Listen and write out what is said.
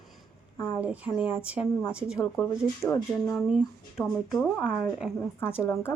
আর এখানে আছে আমি মাছের ঝোল করবো যেহেতু, ওর জন্য আমি টমেটো আর কাঁচা লঙ্কা।